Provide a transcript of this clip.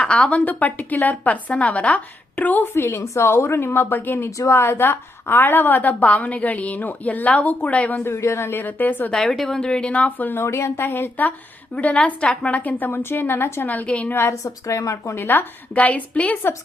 ಆ ಒಂದು particular person ಅವರ ಟ್ರೂ ಫೀಲಿಂಗ್ಸ್, ಅವರು ನಿಮ್ಮ ಬಗ್ಗೆ ನಿಜವಾದ ಆಳವಾದ ಭಾವನೆಗಳೇನು, ಎಲ್ಲವೂ ಕೂಡ ಈ ಒಂದು ವಿಡಿಯೋನಲ್ಲಿ ಇರುತ್ತೆ. ಸೊ ದಯವಿಟ್ಟು ಈ ಒಂದು ವಿಡಿಯೋನ ಫುಲ್ ನೋಡಿ ಅಂತ ಹೇಳ್ತಾ, ವಿಡಿಯೋನ ಸ್ಟಾರ್ಟ್ ಮಾಡೋಕ್ಕಿಂತ ಮುಂಚೆ ನನ್ನ ಚಾನಲ್ಗೆ ಇನ್ನೂ ಯಾರು ಸಬ್ಸ್ಕ್ರೈಬ್ ಮಾಡ್ಕೊಂಡಿಲ್ಲ guys, please subscribe.